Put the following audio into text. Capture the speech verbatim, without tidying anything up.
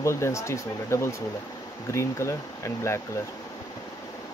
Double density soul है, double soul है, green colour and black colour.